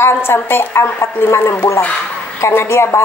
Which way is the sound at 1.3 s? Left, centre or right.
Left.